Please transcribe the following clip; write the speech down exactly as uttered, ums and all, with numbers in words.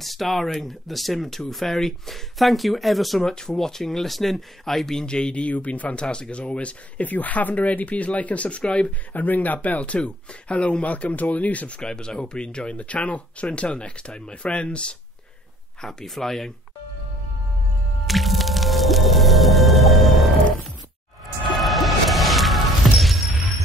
Starring the Sim two Fairy. Thank you ever so much for watching and listening. I've been J D, you've been fantastic as always. If you haven't already, please like and subscribe and ring that bell too. Hello and welcome to all the new subscribers. I hope you're enjoying the channel. So until next time, my friends, happy flying.